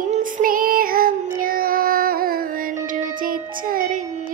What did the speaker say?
സ്നേഹം ഞാൻ രുചിച്ചറിഞ്ഞു.